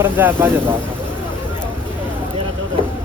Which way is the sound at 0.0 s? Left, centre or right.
Centre.